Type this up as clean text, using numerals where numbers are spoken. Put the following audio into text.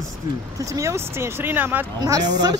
360 شريناه نهار السبت.